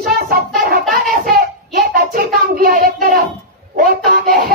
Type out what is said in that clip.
370 हटाने से एक अच्छी काम किया एक तरफ, वो काम है।